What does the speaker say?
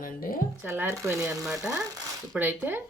అండి చల్లారిపోయినాయి అన్నమాట. ఇప్పుడైతే.